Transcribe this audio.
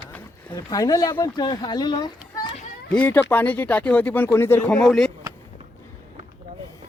Finally आपण आलेलो आहे. ही इथं पाण्याची टाकी होती, पण कोणीतरी खोमवली.